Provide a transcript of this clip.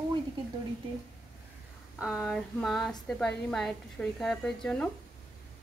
ওই দিকের দড়িতে। আর মা আসতে পারেনি, মায়ের একটু শরীর খারাপের জন্য।